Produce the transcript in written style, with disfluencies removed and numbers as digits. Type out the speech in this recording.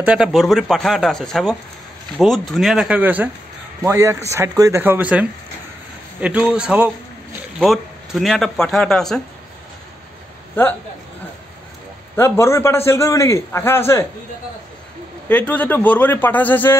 ইয়াতে এটা বৰবৰী পাঠা এটা আছে, চাব বহুত ধুনীয়া দেখা গৈ আছে। মই ইয়াক চাইড কৰি দেখাব বিচাৰিম। এইটো চাব, বহুত ধুনীয়া এটা পাঠা এটা আছে। দাদা, বৰবৰী পাঠা চেল কৰিব নেকি? আশা আছে? এইটো যিটো বৰবৰী পাঠা চাইছে।